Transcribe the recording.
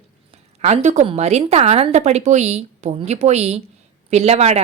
అందుకు మరింత ఆనందపడిపోయి పొంగిపోయి, పిల్లవాడా!